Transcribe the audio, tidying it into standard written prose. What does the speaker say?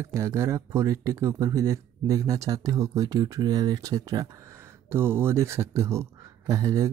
अगर आप 480 के ऊपर भी देखना चाहते हो कोई ट्यूटोरियल एटसेट्रा तो वो देख सकते हो। पहले।